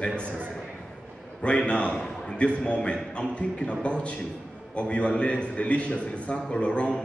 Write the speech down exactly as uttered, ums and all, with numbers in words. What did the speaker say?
Ecstasy. Right now, in this moment, I'm thinking about you, of your legs deliciously circled around.